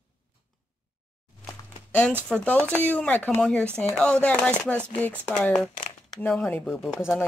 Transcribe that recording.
And for those of you who might come on here saying, oh, that rice must be expired. No, honey boo-boo, because I know